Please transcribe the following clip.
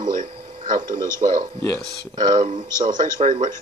Have done as well. Yes. So thanks very much.